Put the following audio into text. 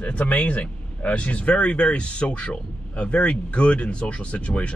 It's amazing. She's very, very social, very good in social situations.